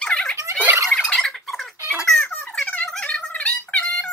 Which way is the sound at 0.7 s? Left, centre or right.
Right.